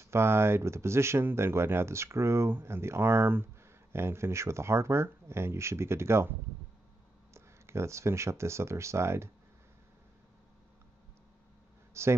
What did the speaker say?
Satisfied with the position, then go ahead and add the screw and the arm and finish with the hardware, and you should be good to go. Okay, let's finish up this other side. Same.